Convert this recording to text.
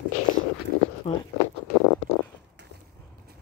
Right.